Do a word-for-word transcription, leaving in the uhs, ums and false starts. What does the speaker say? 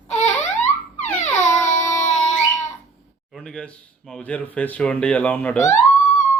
చూడండి గైస్, మా ఉజేర్ ఫేస్ చూడండి ఎలా ఉన్నాడు.